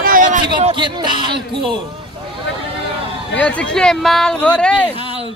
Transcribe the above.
जीवन के तालको। यो चाहिँ के माल भरे?